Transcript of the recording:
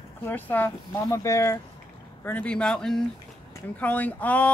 Clarissa, Mama Bear, Burnaby Mountain. I'm calling all